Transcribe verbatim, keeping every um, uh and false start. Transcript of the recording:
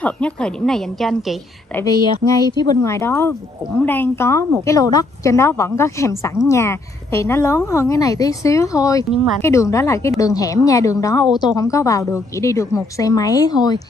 Hợp nhất thời điểm này dành cho anh chị. Tại vì ngay phía bên ngoài đó cũng đang có một cái lô đất, trên đó vẫn có kèm sẵn nhà, thì nó lớn hơn cái này tí xíu thôi, nhưng mà cái đường đó là cái đường hẻm nha, đường đó ô tô không có vào được, chỉ đi được một xe máy thôi.